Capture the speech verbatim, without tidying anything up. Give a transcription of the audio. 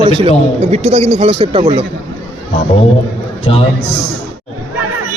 করেছিল, তো বিট্টুদা কিন্তু ভালো সেভটা করলো। ভালো চান্স।